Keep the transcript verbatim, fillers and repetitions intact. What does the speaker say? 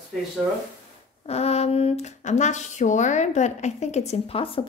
Space Zero? Um, I'm not sure, but I think it's impossible.